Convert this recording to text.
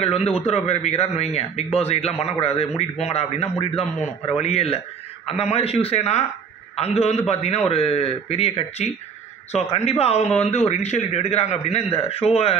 வந்து உத்தரவு பிறப்பிக்கிறார்னு வைங்க, பிக் பாஸ் 8லாம் பண்ணக்கூடாது, மூடிட்டு போங்கடா அப்படின்னா மூடிட்டு தான் போகணும், வேறு வழியே இல்லை. அந்த மாதிரி சிவசேனா அங்கே வந்து பார்த்தீங்கன்னா ஒரு பெரிய கட்சி. ஸோ கண்டிப்பாக அவங்க வந்து ஒரு இனிஷியேட்டிவ் எடுக்கிறாங்க அப்படின்னா இந்த ஷோவை.